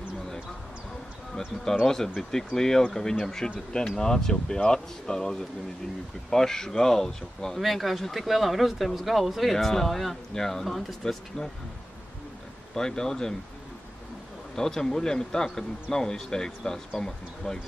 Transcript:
Man liekas. Bet nu, tā rozete bija tik liela, ka viņam šite te nāca jau pie acis tā rozete, viņa bija pie pašas galvas jau klāt. Vienkārši nu, tik lielām rozetēm uz galvas vietas nav, jā. Jā, nu, Fantastiski. Bet, nu, baigi daudziem buļļiem ir tā, ka nav izteikts tās pamatnes baigas.